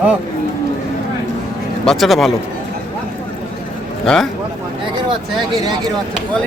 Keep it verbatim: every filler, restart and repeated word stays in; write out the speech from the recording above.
বাচ্চাটা ভালো। হ্যাঁ। একের বাচ্চা, একের একের বাচ্চা।